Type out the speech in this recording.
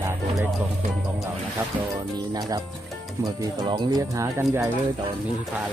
ตัวเล็กของชมของเรานะครับตอนนี้นะครับ เมื่อกี้ก็ร้องเรียกหากันใหญ่เลยตอนนี้พา